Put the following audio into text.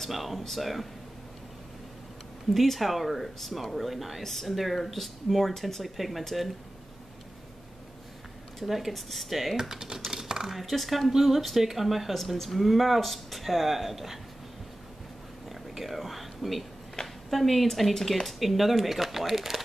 Smell, so. These, however, smell really nice, and they're just more intensely pigmented. So that gets to stay. And I've just gotten blue lipstick on my husband's mouse pad. There we go. That means I need to get another makeup wipe.